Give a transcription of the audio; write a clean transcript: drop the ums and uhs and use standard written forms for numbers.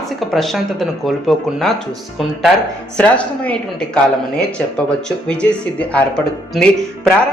మానసిక ప్రశాంతతను కోల్పోకుండా చూసుకుంటారు. శ్రేష్టమైనటువంటి కాలమనే చెప్పవచ్చు. విజయసిద్ధి ఏర్పడుతుంది.